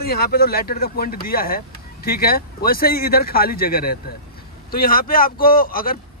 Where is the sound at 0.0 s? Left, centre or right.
Left.